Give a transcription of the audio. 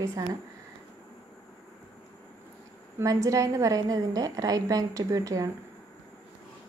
ആണ്. മഞ്ചിര എന്ന് പറയുന്നത് ഇതിന്റെ റൈറ്റ് ബാങ്ക് ട്രിബ്യൂട്ടറിയാണ്.